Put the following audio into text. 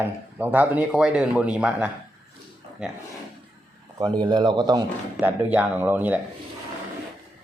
รองเท้าตัวนี้เขาไว้เดินบนหิมะนะ เนี่ย ก่อนอื่นเลยเราก็ต้องจัดด้วยยางของเรานี่แหละ